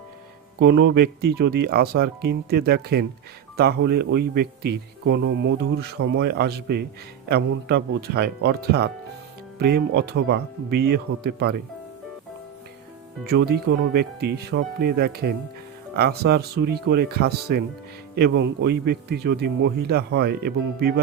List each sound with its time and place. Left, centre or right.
0.6 s speech: right
13.2 s speech: right